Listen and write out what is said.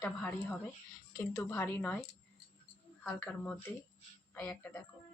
ভারী হবে, কিন্তু ভারী নয়, হালকার মধ্যেই। এই একটা দেখো।